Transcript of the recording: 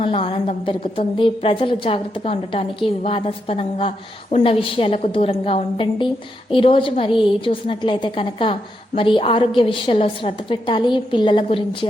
ఆనందం పెరుగుతుంది. ప్రజలు జాగ్రత్తగా ఉండటానికి వివాదాస్పదంగా ఉన్న విషయాలకు దూరంగా ఉండండి. ఈరోజు మరి చూసినట్లయితే కనుక మరి ఆరోగ్య విషయాల్లో శ్రద్ధ పెట్టాలి. పిల్లల గురించి.